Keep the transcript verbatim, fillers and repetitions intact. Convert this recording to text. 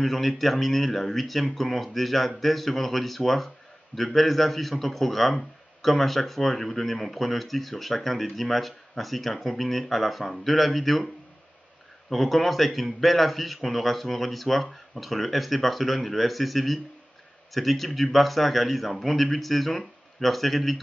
Journée terminée, la huitième commence déjà dès ce vendredi soir. De belles affiches sont au programme. Comme à chaque fois, je vais vous donner mon pronostic sur chacun des dix matchs ainsi qu'un combiné à la fin de la vidéo. Donc on commence avec une belle affiche qu'on aura ce vendredi soir entre le F C Barcelone et le F C Séville. Cette équipe du Barça réalise un bon début de saison. Leur série de victoires